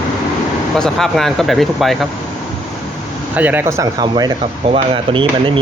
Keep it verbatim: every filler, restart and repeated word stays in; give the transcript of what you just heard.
ก็สภาพงานก็แบบนี้ทุกใบครับ ถ้าอยากได้ก็สั่งทำไว้นะครับ เพราะว่างานตัวนี้มันไม่มี